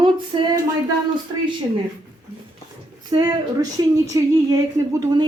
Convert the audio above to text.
Це Майдан Стрийщини. Це розчинні чаї, я їх не буду, вони.